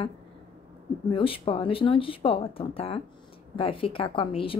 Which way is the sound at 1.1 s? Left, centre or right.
Left.